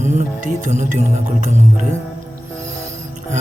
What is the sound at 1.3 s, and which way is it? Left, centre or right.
Music, right.